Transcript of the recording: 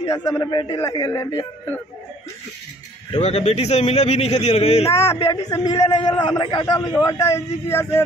से हमरा बेटी लगल है बियाह। रउआ के बेटी से मिले भी नहीं दियल गइल? ना, बेटी से मिले नहीं गेल, हमरा काटल घोटा जी किया से।